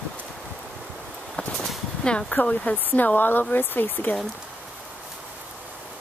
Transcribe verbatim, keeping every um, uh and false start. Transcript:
Now Cole has snow all over his face again.